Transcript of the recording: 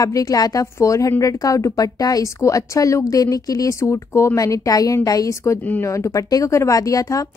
Fabric लाया था 400 का। और दुपट्टा इसको अच्छा लुक देने के लिए सूट को मैंने tie and die इसको दुपट्टे को करवा दिया था।